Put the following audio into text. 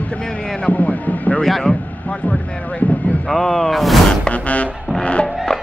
Community and number one. There we go. Hardest working man in radio. Oh.